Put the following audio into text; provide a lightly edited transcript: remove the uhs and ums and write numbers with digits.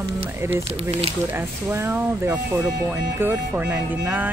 It is really good as well. They're affordable and good, $4.99.